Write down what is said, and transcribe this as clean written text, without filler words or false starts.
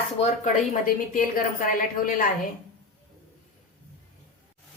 गॅसवर कढईमध्ये मी तेल गरम करायला ठेवलेलं आहे.